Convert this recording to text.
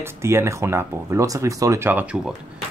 תהיה נכונה פה, ולא צריך לפסול את שאר התשובות.